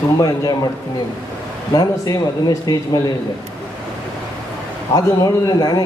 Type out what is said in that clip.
ತುಂಬ ಎಂಜಾಯ್ ಮಾಡ್ತೀನಿ ಅಂತ. ನಾನು ಸೇಮ್ ಅದನ್ನೇ ಸ್ಟೇಜ್ ಮೇಲೆ ಹೇಳಿದೆ. ಅದು ನೋಡಿದ್ರೆ ನಾನೇ.